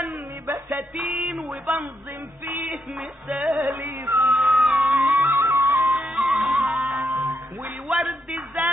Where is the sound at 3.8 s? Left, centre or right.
Right.